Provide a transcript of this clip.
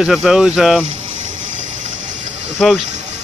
Of those folks.